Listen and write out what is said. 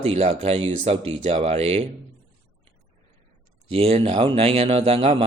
သီလခံယူဆောက်တည်ကြပါတယ်။ ယင်းနောက် နိုင်ငံတော်သံဃာမ